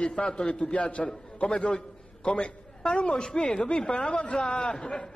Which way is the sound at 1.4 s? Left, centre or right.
Left.